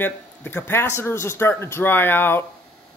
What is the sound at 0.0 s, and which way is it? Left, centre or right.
Speech, left.